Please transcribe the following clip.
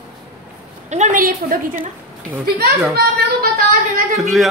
Uncle मेरी एक photo खींचो ना। मेरे को बता देना।